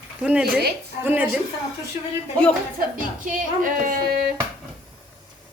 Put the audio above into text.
Bu nedir? Evet. Bu nedir? Sana turşu vereyim de. Yok. Tabii ki.